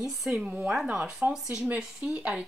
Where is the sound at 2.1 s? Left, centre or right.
Right.